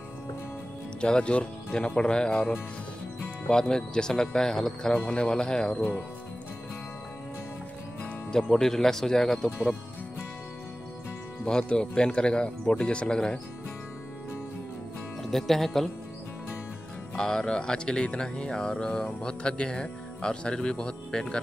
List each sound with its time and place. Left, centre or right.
1.0 s speech: centre
3.4 s speech: centre
8.3 s speech: centre
11.4 s speech: centre
15.3 s speech: centre
17.1 s speech: centre